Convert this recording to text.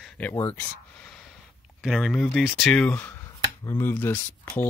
It works. Gonna remove these two, remove this pole.